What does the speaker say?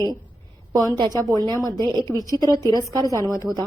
पण त्याच्या बोलण्यामध्ये एक विचित्र तिरस्कार जाणवत होता.